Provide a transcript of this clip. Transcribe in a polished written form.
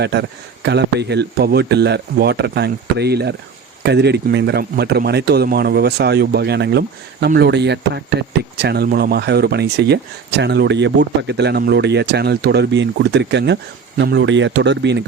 கலப்பைகள், power tiller, water tank, trailer, கதிரடிக்கும் இயந்திரம் மற்றும் அனைத்து விதமான விவசாய உபகரணங்களும் நம்மளுடைய tractor tech channel மூலமாக விற்பனை செய்ய சேனலுடைய போர்ட் பக்கத்தில் நம்மளுடைய சேனல் தொடர்பு எண் கொடுத்துருக்காங்க. நம்மளுடைய தொடர்பு எண்ணுக்கு.